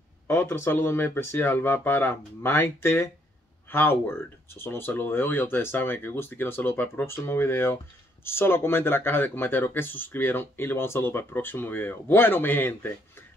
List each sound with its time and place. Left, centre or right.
0.3 s speech: left